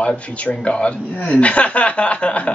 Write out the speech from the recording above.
Featuring God. Yes.